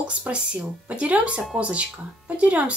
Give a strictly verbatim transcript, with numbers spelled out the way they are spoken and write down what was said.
Волк спросил: «Подеремся, козочка?» «Подеремся.